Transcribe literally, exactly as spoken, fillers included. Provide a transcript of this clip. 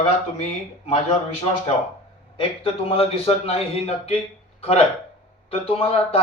बघा, तुम्ही माझ्यावर विश्वास ठेवा. एक तर तुम्हाला दिसत नाही ही नक्की खरं आहे, तर तुम्हाला.